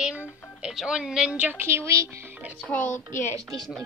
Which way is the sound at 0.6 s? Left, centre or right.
Centre.